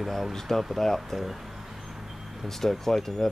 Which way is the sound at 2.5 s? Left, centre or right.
Centre.